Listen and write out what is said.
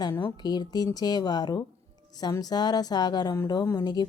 కీర్తించేవారు సంసార సాగరంలో మునిగి.